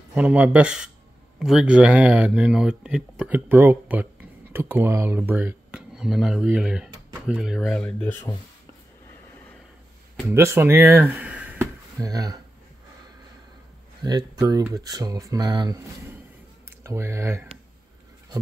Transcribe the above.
One of my best rigs I had, you know, it broke, but took a while to break. I mean, I really, really rallied this one. And this one here, yeah, it proved itself, man. The way I